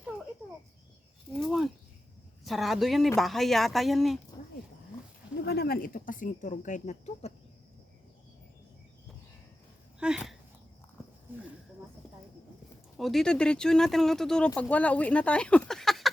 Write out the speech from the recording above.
Ito. Iwan. Sarado yan eh. Bahay yata yan eh. Bahay ba? Ano ba naman ito kasing tour guide na to? Ba't Ay. Pumasok tayo dito. O dito, diretso natin ang tuturo. Pag wala, uwi na tayo.